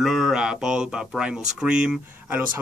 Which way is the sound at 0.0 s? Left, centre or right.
Centre.